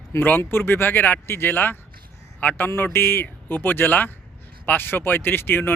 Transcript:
রংপুর বিভাগের ৮টি জেলা, ৫৮টি উপজেলা, ৫৩৫টি ইউনিয়ন।